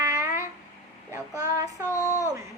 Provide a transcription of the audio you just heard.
แล้วก็ส้ม